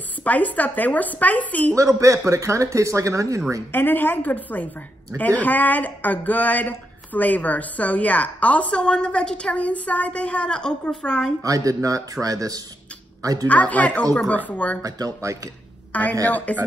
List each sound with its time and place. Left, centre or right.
0.2 s a woman's voice: centre
1.8 s speech: right
3.7 s a woman's voice: left
11.4 s speech: right
13.5 s speech: centre
14.8 s speech: right
15.9 s a woman's voice: centre